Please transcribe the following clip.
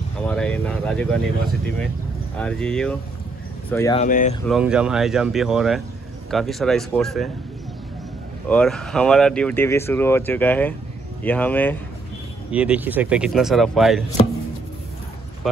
हमारा ये ना राजीव गांधी यूनिवर्सिटी में RGU। तो यहाँ में long jump high jump भी हो रहा है, काफ़ी सारा स्पोर्ट्स है। और हमारा ड्यूटी भी शुरू हो चुका है। यहाँ में ये देख ही सकते हैं कितना सारा फाइल।